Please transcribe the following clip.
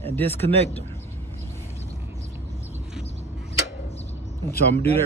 And disconnect them. So I'm gonna do that.